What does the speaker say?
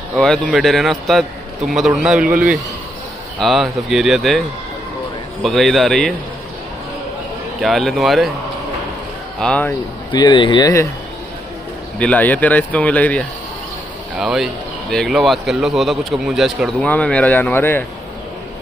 ओ भाई तुम बैठे रहना उस्ताद, तुम मत उड़ना बिल्कुल भी। हाँ सब खैरियत है, बकरीद आ रही है, क्या हाल है तुम्हारे? हाँ तू ये देख रही है, ये दिल आई है तेरा इस पे मुझे लग रही है। हाँ भाई देख लो, बात कर लो, सौदा कुछ कम गुंजाइश कर दूंगा मैं, मेरा जानवर है।